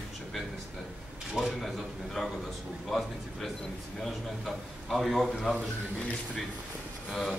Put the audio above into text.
2015. godine, zato mi je drago da su vlasnici, predstavnici menadžmenta, ali i ovdje nadležni ministri.